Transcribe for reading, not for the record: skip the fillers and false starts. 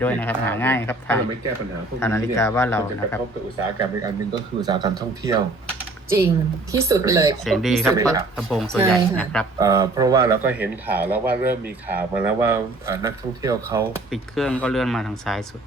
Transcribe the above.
ด้วยนะครับ หาง่ายครับทาง ถ้าเราไม่แก้ปัญหาพวกนี้ ทางนาฬิกาบ้านเรา มันจะนะครับ กระทบกับอุตสาหกรรมอีกอันหนึ่งก็คืออุตสาหกรรมท่องเที่ยว จริงที่สุดเลย เสียงดีครับ ใช่ไหมครับ ลำโพงตัวใหญ่นะครับ เพราะว่าเราก็เห็นข่าวแล้วว่าเริ่มมีข่าวมาแล้วว่านักท่องเที่ยวเขา ปิดเครื่องก็เลื่อนมาทางซ้ายสุด